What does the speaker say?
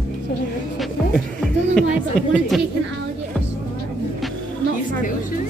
I don't know why, but I want to take an alligator's fart. Not fart.